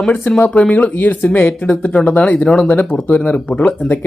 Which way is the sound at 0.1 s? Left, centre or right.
Left.